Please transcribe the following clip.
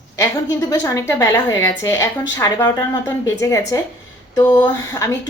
এখন কিন্তু বেশ অনেকটা বেলা হয়ে গেছে, এখন 12:30টার মতন বেজে গেছে। তো আমি একটু